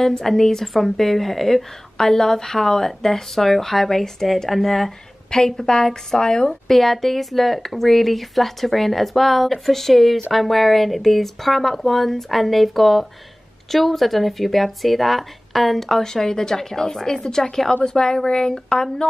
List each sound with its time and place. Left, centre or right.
0.2 s speech: centre
2.0 s speech: centre
5.3 s a woman's voice: left
6.7 s speech: centre
16.0 s a woman's voice: centre